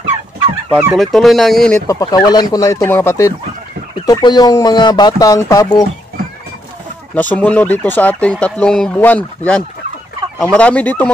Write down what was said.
Pag tuloy-tuloy na ang init, papakawalan ko na ito mga kapatid. Ito po yung mga batang pabo na sumunod dito sa ating 3 buwan. Yan. Ang marami dito.